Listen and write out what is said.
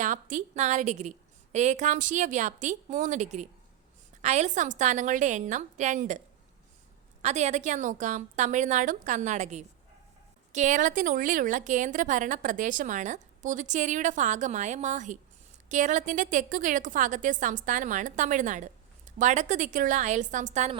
വ്യാപ്തി 4 ഡിഗ്രി. രേഖാംശീയ വ്യാപ്തി 3 ഡിഗ്രി. അയൽ സംസ്ഥാനങ്ങളുടെ എണ്ണം 2. അത് ഏതൊക്കെയാണെന്ന് നോക്കാം. തമിഴ്നാടും കർണാടകയും. കേരളത്തിനുള്ളിലുള്ള കേന്ദ്രഭരണ പ്രദേശമാണ് പുതുച്ചേരിയുടെ ഭാഗമായ മാഹി. കേരളത്തിന്റെ തെക്കു കിഴക്ക് ഭാഗത്തെ സംസ്ഥാനമാണ് തമിഴ്നാട്. വടക്ക് ദിക്കിലുള്ള അയൽ സംസ്ഥാനം.